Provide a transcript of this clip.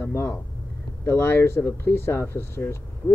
Mall. The liars of a police officers.